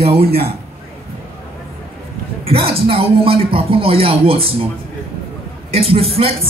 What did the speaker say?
A onya grudge na wɔn ma nipa ko na ɔyɛ awards no, it reflects.